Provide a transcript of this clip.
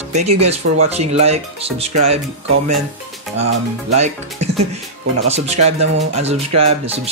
Thank you guys for watching. Like, subscribe, comment, like. Kung naka-subscribe na mo, unsubscribe,